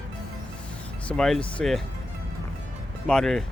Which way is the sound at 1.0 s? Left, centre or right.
Centre.